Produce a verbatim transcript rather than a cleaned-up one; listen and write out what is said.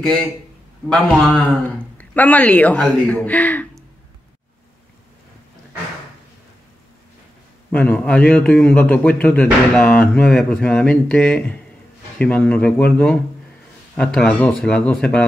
Que vamos a... Vamos al lío. Al lío. Bueno, ayer lo tuvimos un rato puesto desde las nueve aproximadamente, si mal no recuerdo, hasta las doce. Las doce para